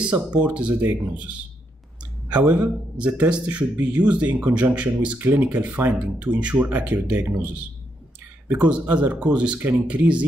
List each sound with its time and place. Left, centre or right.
0.0 s speech: centre
0.7 s speech: right
2.5 s speech: centre
8.6 s speech: centre